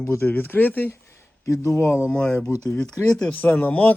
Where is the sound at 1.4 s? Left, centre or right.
Left.